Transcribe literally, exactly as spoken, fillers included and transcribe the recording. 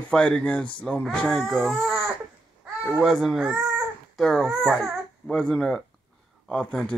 Fight against Lomachenko, it wasn't a thorough fight. It wasn't a authentic.